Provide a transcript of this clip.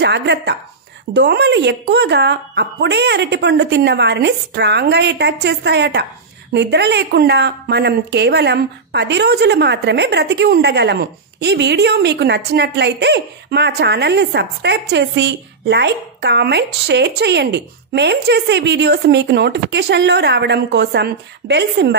జాగ్రత్త. దోమలు ఎక్కువగా అప్పుడే అరటిపండు తిన్న వారిని స్ట్రాంగ్గా అటాక్ చేస్తాయట. నిద్ర లేకుండా మనం కేవలం 10 రోజులు మాత్రమే బ్రతికి ఉండగలము. ఈ వీడియో మీకు నచ్చినట్లయితే మా ఛానల్ని సబ్స్క్రైబ్ చేసి like, comment, share చేయండి. మేం చేసే వీడియోస్ మీకు నోటిఫికేషన్లో రావడం కోసం బెల్ సింబల్.